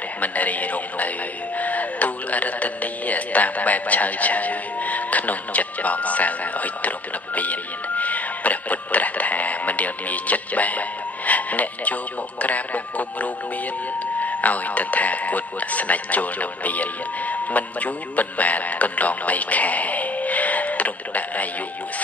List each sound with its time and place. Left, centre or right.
0.2 s speech: left